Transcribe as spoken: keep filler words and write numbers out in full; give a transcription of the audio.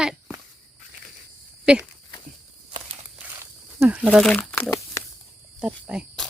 ไป อ่ะแล้วก็โดน ตัดไป